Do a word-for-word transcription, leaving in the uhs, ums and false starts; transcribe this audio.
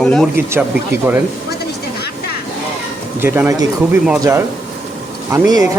মুরগির চাপ বিক্রি করেন, যেটা নাকি খুবই মজার। আমি এখানে।